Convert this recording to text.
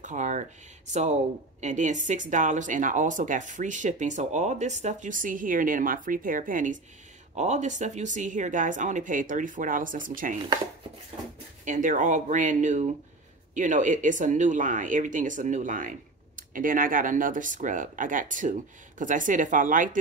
Card. So, and then $6, and I also got free shipping. So all this stuff you see here, and then my free pair of panties, all this stuff you see here, guys, I only paid $34 and some change. And they're all brand new. You know, it's a new line. Everything is a new line. And then I got another scrub. I got two, because I said if I like this